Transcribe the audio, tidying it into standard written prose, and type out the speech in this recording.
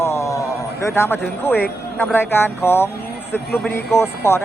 เดินทางมาถึงคู่เอกนำรายการของศึกลุมพินีโกสปอร์ต